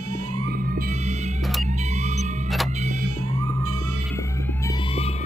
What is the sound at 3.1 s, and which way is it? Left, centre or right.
Music, right.